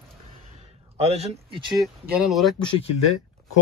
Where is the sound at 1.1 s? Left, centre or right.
Centre.